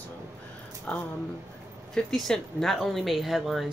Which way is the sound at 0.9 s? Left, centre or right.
Centre.